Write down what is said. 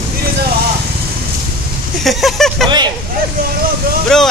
Bro.